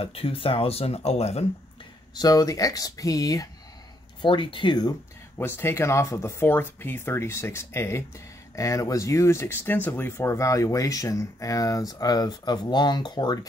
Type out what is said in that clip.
2011. So the XP42 was taken off of the fourth P-36A, and it was used extensively for evaluation as of long chord